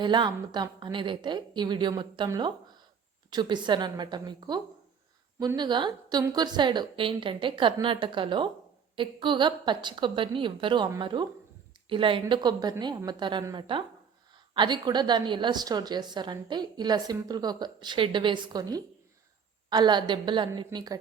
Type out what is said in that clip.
ఎలా అమ్ముతాం అనేది అయితే ఈ వీడియో మొత్తంలో చూపిస్తాను అనమాట మీకు. ముందుగా తుమ్కూరు సైడ్ ఏంటంటే కర్ణాటకలో ఎక్కువగా పచ్చి కొబ్బరిని ఎవ్వరూ అమ్మరు, ఇలా ఎండు కొబ్బరిని అమ్ముతారనమాట. అది కూడా దాన్ని ఎలా స్టోర్ చేస్తారంటే ఇలా సింపుల్గా ఒక షెడ్ వేసుకొని అలా దెబ్బలన్నింటినీ.